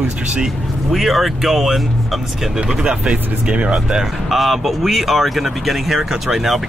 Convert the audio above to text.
Booster seat. We are going, I'm just kidding, dude. Look at that face that just gave me right there. But we are gonna be getting haircuts right now.